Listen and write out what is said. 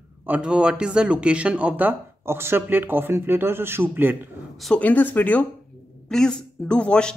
Or what is the location of the oxter plate, coffin plate or shoe plate. So in this video, please do watch.